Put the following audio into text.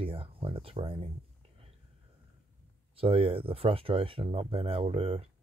When it's raining. So yeah, the frustration of not being able to